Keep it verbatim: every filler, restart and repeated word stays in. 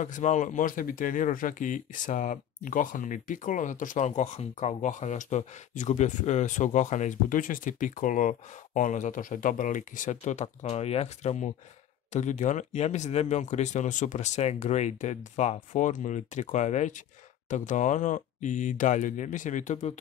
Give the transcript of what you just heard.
Malo, možda bi trenirao čak i sa Gohanom i Piccolo, zato što ono Gohan kao Gohan, zato što izgubio uh, svog Gohana iz budućnosti, Piccolo ono zato što je dobar lik i sve to, tako da ono i ekstra mu. Tako ljudi, ono, ja mislim da bi on koristio ono Super Saiyan Grade dva formu ili tri koja je već, tako da ono, i da ljudi, mislim bi to bilo.